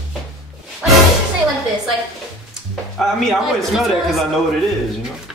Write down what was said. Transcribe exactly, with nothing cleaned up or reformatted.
Like, you say like this, like. I mean, I wouldn't smell that because I know what it is, you know?